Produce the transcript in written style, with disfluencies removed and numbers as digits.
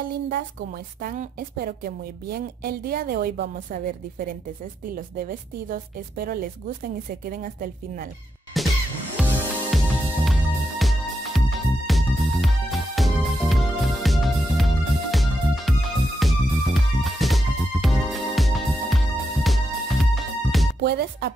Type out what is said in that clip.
Lindas, ¿cómo están? Espero que muy bien. El día de hoy vamos a ver diferentes estilos de vestidos. Espero les gusten y se queden hasta el final. Puedes